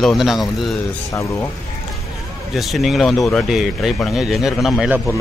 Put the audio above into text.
இதில் வந்து நாங்கள் வந்து சாப்பிடுவோம். ஜஸ்ட்டு நீங்களும் வந்து ஒரு வாட்டி ட்ரை பண்ணுங்கள். இது எங்கே இருக்குன்னா மயிலாப்பூரில்.